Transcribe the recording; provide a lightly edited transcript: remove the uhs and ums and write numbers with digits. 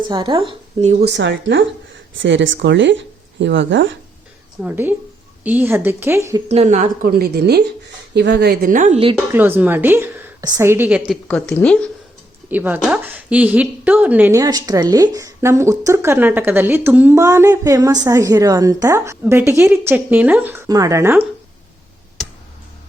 ಸಾರ ನೀವು ಸಾಲ್ಟನ್ನ ಸೇರಿಸ್ಕೊಳ್ಳಿ. ಇವಾಗ ನೋಡಿ, ಈ ಹದಕ್ಕೆ ಹಿಟ್ಟನ್ನ ನಾದ್ಕೊಂಡಿದ್ದೀನಿ. ಇವಾಗ ಇದನ್ನು ಲಿಡ್ ಕ್ಲೋಸ್ ಮಾಡಿ ಸೈಡಿಗೆ ಎತ್ತಿಟ್ಕೋತೀನಿ. ಇವಾಗ ಈ ಹಿಟ್ಟು ನೆನೆಯೋಷ್ಟರಲ್ಲಿ ನಮ್ಮ ಉತ್ತರ ಕರ್ನಾಟಕದಲ್ಲಿ ತುಂಬಾ ಫೇಮಸ್ ಆಗಿರೋ ಅಂಥ ಬೆಟಗೇರಿ ಚಟ್ನಿನ ಮಾಡೋಣ.